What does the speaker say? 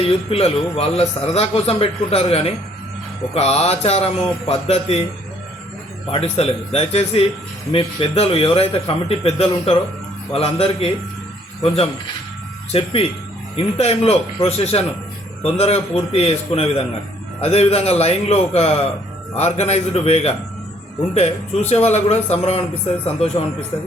Youth పిల్లలు వాళ్ళ సరదా కోసం పెట్టుకుంటారు కానీ ఒక ఆచారము పద్ధతి పాటిస్తలేదు. దయచేసి మీ పెద్దలు ఎవరైతే కమిటీ పెద్దలు ఉంటారో వాళ్ళందరికీ కొంచెం చెప్పి ఇన్ టైంలో ప్రొసెషన్ తొందరగా పూర్తి చేసుకునే విధంగా, అదేవిధంగా లైన్లో ఒక ఆర్గనైజ్డ్ వేగా ఉంటే చూసే వాళ్ళకు కూడా సంబరం అనిపిస్తుంది, సంతోషం అనిపిస్తుంది.